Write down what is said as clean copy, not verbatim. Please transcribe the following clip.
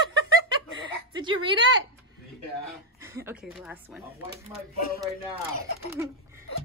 Did you read it? Yeah. Okay, the last one. I'm wiping my butt right now.